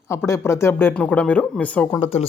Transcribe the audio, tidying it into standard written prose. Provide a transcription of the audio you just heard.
అప్పుడే ప్రతి అప్డేట్ను కూడా మీరు మిస్ అవ్వకుండా తెలుసు.